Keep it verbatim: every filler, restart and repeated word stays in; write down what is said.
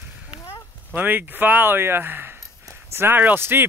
Uh-huh. Let me follow you. It's not real steep.